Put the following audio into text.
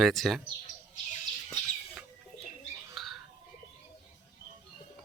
হয়েছে।